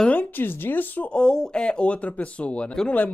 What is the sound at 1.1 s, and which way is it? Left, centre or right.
Speech, centre.